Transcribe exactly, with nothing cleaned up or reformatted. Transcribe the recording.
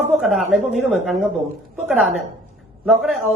พวกกระดาษอะไรพวกนี้ก็เหมือนกันครับผม พวกกระดาษเนี่ย เราก็ได้เอา